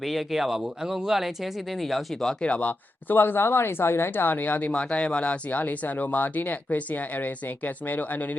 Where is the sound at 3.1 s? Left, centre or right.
Left.